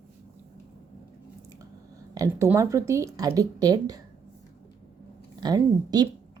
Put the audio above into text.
And তোমার প্রতি addicted and deep.